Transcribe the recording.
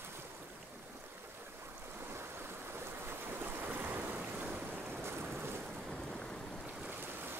(no speech)